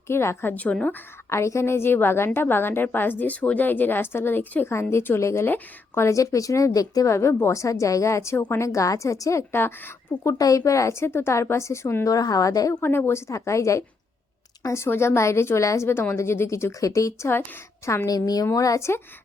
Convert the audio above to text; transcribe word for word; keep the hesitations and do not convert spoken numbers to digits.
রাখার জন্য। আর এখানে যে বাগানটা, বাগানটার পাশ দিয়ে সোজা এই যে রাস্তাটা দেখছো, এখান দিয়ে চলে গেলে কলেজের পেছনে দেখতে পাবে বসার জায়গা আছে, ওখানে গাছ আছে, একটা পুকুর টাইপের আছে, তো তার পাশে সুন্দর হাওয়া দেয়, ওখানে বসে থাকাই যায়। আর সোজা বাইরে চলে আসবে, তোমাদের যদি কিছু খেতে ইচ্ছা হয় সামনে মিও মোড় আছে।